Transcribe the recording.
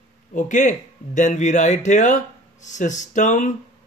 Okay, then we write here system.